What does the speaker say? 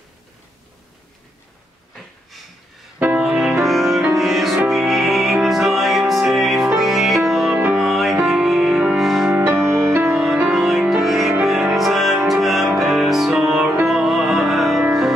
Under his wings I am safely abiding, though the night deepens and tempests are wild.